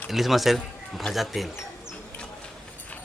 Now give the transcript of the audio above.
ইলিশ মাছের ভাজা তেল।